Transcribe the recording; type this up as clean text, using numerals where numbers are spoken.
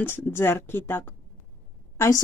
Ձեռքի տակ։ Այս։